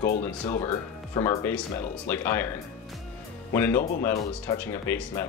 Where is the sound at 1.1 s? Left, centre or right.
Centre.